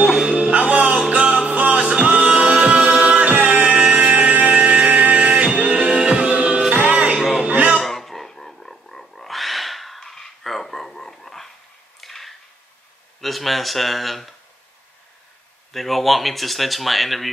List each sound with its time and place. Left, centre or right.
0.0 s music: centre
0.3 s music: right
2.1 s music: right
2.4 s music: right
2.7 s music: right
5.3 s music: centre; by 7.2 s right
7.2 s a sound: centre
7.8 s a sound: centre
10.0 s a sound: centre
15.7 s speech: centre